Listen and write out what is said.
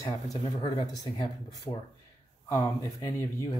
Happens. I've never heard about this thing happen before. If any of you have